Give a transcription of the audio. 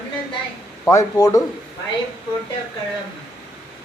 பாய் போடு. பாய் போட்டு கிளம்பு.